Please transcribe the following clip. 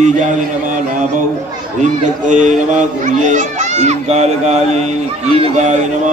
बीजाय नमः नाभौ, ह्रीं शक्तये नमः गुह्ये, ह्रीं कालकाये कीलकाय नमः।